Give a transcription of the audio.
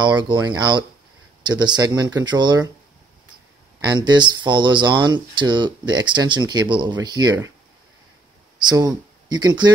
Power going out to the segment controller, and this follows on to the extension cable over here. So you can clearly